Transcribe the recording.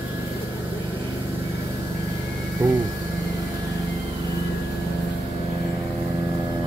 Ooh.